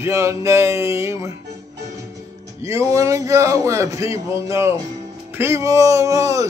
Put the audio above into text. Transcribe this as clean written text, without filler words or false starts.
Your name. You want to go where people know. People don't know the